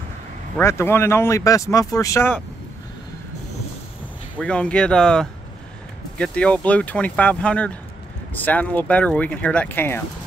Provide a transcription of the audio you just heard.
We're at the one and only best muffler shop. We're gonna get the old blue 2500 sounding a little better where we can hear that cam.